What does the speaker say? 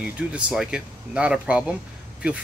You do dislike it, not a problem. Feel